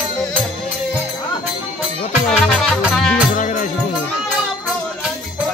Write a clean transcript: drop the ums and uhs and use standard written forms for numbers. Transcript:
গতবার 2 বছর আগে আইসি।